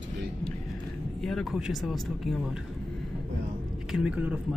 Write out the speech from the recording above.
Today. The other coaches I was talking about. Yeah. You can make a lot of money.